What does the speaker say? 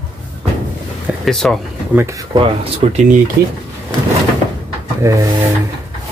Pessoal, como é que ficou as cortininhas aqui?